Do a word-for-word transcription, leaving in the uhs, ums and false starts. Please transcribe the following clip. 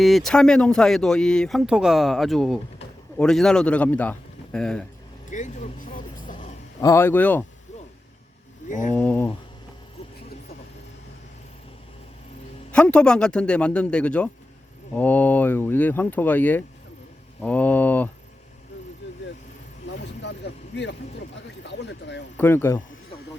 이 참외 농사에도 이 황토가 아주 오리지널로 들어갑니다. 예. 개인적으로 팔아도 비싸. 아, 이거요. 그럼 그게 어, 그거 팔아도 비싸다고. 황토방 같은데 만들면 돼, 그죠? 어유, 이게 황토가 이게, 어, 그래서 이제, 이제 나무 심다 하니까 위에 황토를 빨갛게 다 올렸잖아요. 그러니까요. 비싸고.